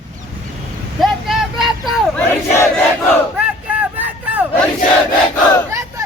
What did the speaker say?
ಬೇಕೇ ಬೇಕು, ಬೇಕೇ ಬೇಕು.